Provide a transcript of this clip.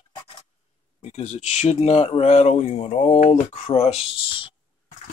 because it should not rattle. You want all the crusts.